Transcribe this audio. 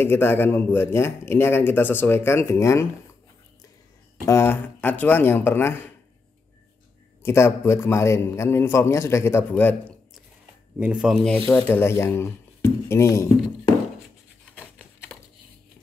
Kita akan membuatnya. Ini akan kita sesuaikan dengan acuan yang pernah kita buat kemarin. Kan minformnya sudah kita buat. Minformnya itu adalah yang ini.